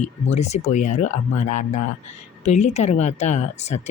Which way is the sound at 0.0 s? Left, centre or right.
Left.